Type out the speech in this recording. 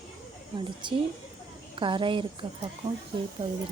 மடித்து கரை இருக்க பக்கம் கீழ்ப்பகுதியில்.